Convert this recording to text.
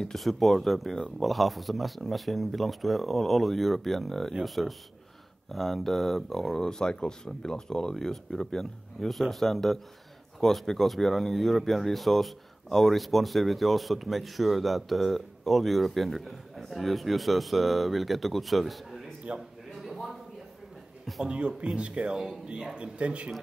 To support, well, half of the machine belongs to all of the European users, and or cycles belongs to all of the European users. And of course, because we are running a European resource, our responsibility also to make sure that all the European users will get a good service. Yeah. On the European scale, the intention